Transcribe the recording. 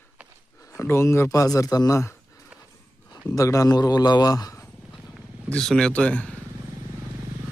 डोंगर पाझरताना दगडांवर ओलावा दिसून येतोय.